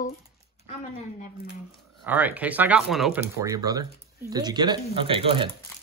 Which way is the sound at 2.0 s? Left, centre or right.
Centre.